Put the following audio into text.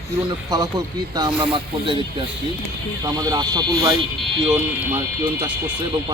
কিরণের ফলাফল কি তা আমরা মাঠ পর্যায়ে দেখতে আসছি। তো আমাদের আশরাফুল ভাই কিরণ চাষ করছে এবং।